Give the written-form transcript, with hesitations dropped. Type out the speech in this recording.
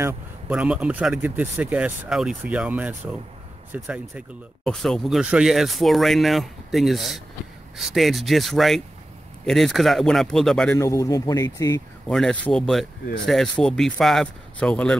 But I'm gonna try to get this sick ass Audi for y'all, man. So sit tight and take a look. So we're gonna show you S4 right now. Thing is stands just right. It is because when I pulled up, I didn't know if it was 1.8T or an S4, but it's the S4 B5. So I let